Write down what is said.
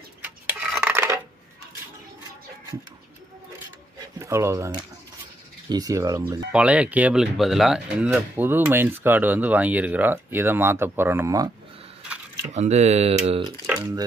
அவ்வளோதாங்க, ஈஸியாக வேலை முடிஞ்சு. பழைய கேபிளுக்கு பதிலாக இந்த புது மெயின்ஸ் கார்டு வந்து வாங்கியிருக்கிறோம். இதை மாற்ற போகிறோம் நம்ம வந்து. இந்த.